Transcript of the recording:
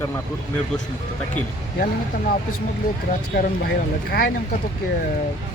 प्रकरणातून निर्दोष मुक्तता केली. या निमित्तानं ऑफिसमधलं एक राजकारण बाहेर आलं. काय नेमका तो?